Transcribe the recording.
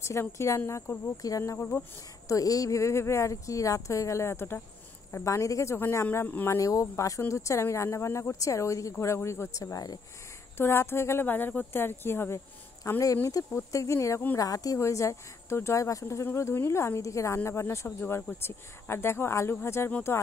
ভাবছিলাম কী রান্না করব কী রান্না করব, তো এই ভেবে ভেবে আর কি রাত হয়ে গেল এতটা। আর বানি দেখেছো ওখানে আমরা মানে ও বাসন ধুচ্ছে আর আমি রান্না বান্না করছি, আর ওইদিকে ঘোরাঘুরি করছে বাইরে। তো রাত হয়ে গেলে বাজার করতে আর কি হবে। আমরা এমনিতে প্রত্যেক দিন এরকম রাতই হয়ে যায়। তো জয় বাসন টাসনগুলো ধুয়ে নিল, আমি এদিকে রান্না বান্না সব জোগাড় করছি। আর দেখো আলু ভাজার মতো।